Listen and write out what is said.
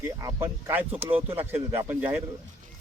की आपण काय चुकलो होतो लक्षात येते. आपण जाहीर.